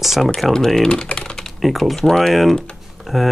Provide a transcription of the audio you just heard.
SAM account name equals Ryan.